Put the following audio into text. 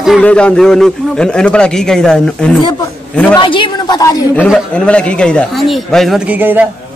سکولے جاندے او، ایہنوں بھلا کی کہی دا ایہنوں؟ بھائی جی، مینوں پتا جی۔ ایہنوں بھلا کی کہی دا؟ ہاں جی۔ بھائی عظمت، کی کہی دا؟